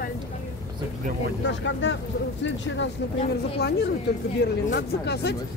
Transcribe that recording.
Саш, когда в следующий раз, например, запланируют только Берлин, надо заказать.